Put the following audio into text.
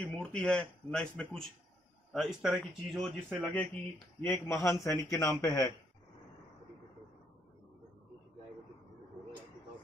मूर्ति है, न इसमें कुछ इस तरह की चीज हो जिससे लगे कि ये एक महान सैनिक के नाम पे है।